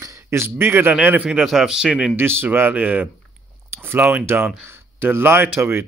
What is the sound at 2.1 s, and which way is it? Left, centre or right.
Speech, right.